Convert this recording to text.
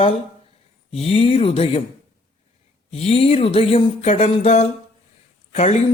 ஈருதயம், ஈருதயம் கடந்தால்.